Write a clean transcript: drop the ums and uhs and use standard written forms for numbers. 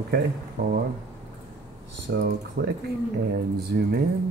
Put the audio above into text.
Okay, hold on. So click and zoom in.